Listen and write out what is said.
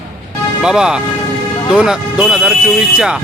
बाबा, 2024च्या.